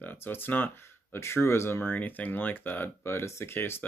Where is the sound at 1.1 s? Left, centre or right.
Left.